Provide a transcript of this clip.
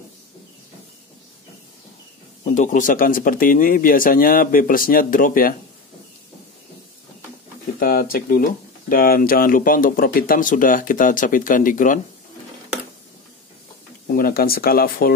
Untuk kerusakan seperti ini biasanya B plusnya drop ya. Kita cek dulu. Dan jangan lupa untuk probe hitam sudah kita capitkan di ground menggunakan skala volt.